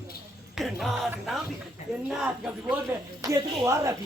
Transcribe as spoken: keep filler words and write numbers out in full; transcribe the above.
என்ன அப்படி, என்ன அப்படி ஓடுற? எதுக்கு ஓடுற அப்படி?